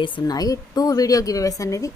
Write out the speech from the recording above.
ఉన్నాయి. 2 video give అవేస్ అనేది.